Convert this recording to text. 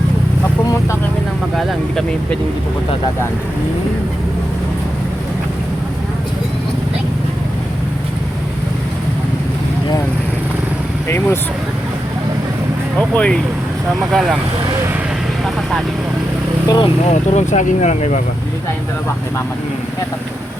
Pag pumunta kami ng Magalang, hindi kami pwedeng hindi pupunta dadaan. Yan. Famous. Okoy sa Magalang. Papasaging ko. Turon, oh, turon saging na lang kay Baba. Hindi tayong dalawa kay Mama. Kaya tatlo.